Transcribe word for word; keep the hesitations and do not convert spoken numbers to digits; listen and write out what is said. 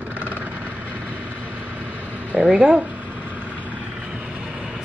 There we go.